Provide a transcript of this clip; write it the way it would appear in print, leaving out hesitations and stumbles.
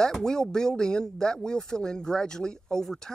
That will build in, that will fill in gradually over time.